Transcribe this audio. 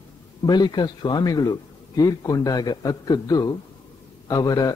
ಬಳಿಕ ಸ್ವಾಮಿಗಳು ತೀರ್ಕೊಂಡಾಗ ಅತ್ತದ್ದು ಅವರ.